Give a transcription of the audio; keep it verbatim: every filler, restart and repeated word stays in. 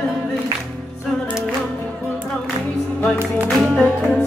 În vis, să ne luăm timpul promis. Mai ții minte când